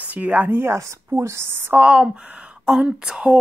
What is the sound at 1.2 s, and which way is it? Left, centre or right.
Speech, right.